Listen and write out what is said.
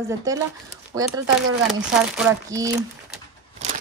De tela. Voy a tratar de organizar por aquí.